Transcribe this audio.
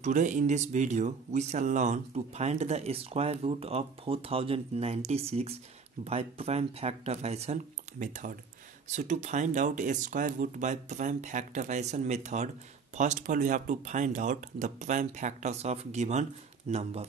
Today in this video we shall learn to find the square root of 4096 by prime factorization method. So to find out a square root by prime factorization method, first of all we have to find out the prime factors of given number.